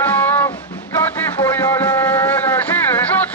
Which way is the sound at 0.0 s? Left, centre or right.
Centre.